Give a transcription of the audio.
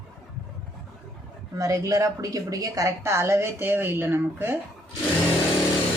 நம்ம ரெகுலராக பிடிக்க பிடிக்க கரெக்டாக அளவே தேவையில்லை நமக்கு.